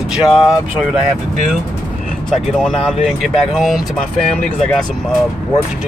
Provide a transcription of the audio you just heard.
Job, show you what I have to do. So I get on out of there and get back home to my family because I got some work to do.